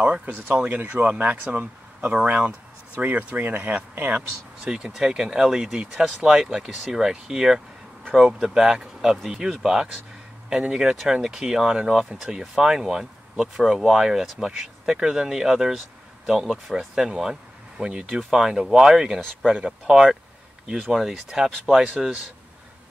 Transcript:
Because it's only going to draw a maximum of around 3 or 3.5 amps. So you can take an LED test light like you see right here, probe the back of the fuse box, and then you're going to turn the key on and off until you find one. Look for a wire that's much thicker than the others. Don't look for a thin one. When you do find a wire, you're going to spread it apart. Use one of these tap splices.